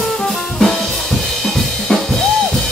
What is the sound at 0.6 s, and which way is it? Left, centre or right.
Drum kit, centre.